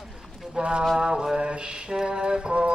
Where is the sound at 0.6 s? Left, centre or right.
Right.